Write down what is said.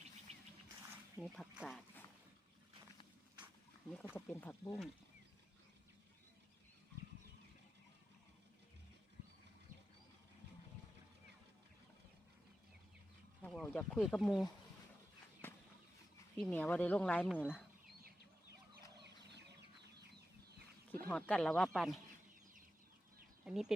นี่ผักกาด นี่ก็จะเป็นผักบุ้ง อยากเว้าอยากคุยกับหมู่ พี่เมียบ่ได้ลงหลายมื้อละ คิดฮอดกันแล้วว่าปาน อันนี้เป็น